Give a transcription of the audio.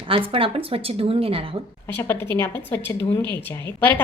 आज पण आपण स्वच्छ धुवून घेणार आहोत. अशा पद्धतीने आपण स्वच्छ धुवून घ्यायचे आहे. परत.